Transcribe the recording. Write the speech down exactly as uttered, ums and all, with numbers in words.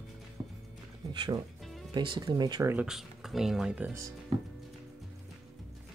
Make sure, basically make sure it looks clean like this.